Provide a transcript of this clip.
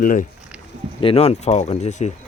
เลย ได้นอนเฝ้ากันซื่อๆ